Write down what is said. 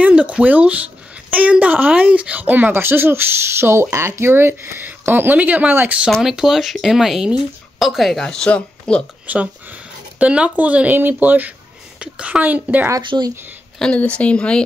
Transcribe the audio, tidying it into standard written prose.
And the quills and the eyes. Oh my gosh, this looks so accurate. Let me get my like Sonic plush and my Amy. Okay, guys, so look, so the Knuckles and Amy plush, they're actually kind of the same height.